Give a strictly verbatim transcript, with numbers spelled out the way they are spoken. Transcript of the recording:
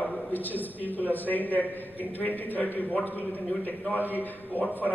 Which is people are saying that in twenty thirty, what will be the new technology, what for